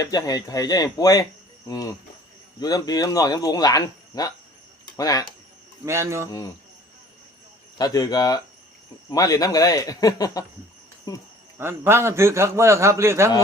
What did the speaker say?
บจะให้ไข้จะให้ป่วย อยู่นำพี่นำน้องนำลูกหลานนะ หัวหน้า แม่นอยู่ ถ้าถืกก็มาเล่นนำก็ได้ อันฟังกันถืกคักบ่ล่ะครับ เรียกทั้ง